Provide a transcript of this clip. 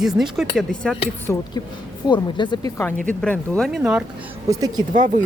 Зі знижкою 50%. Форми для запікання від бренду Ламінарк. Ось такі два види.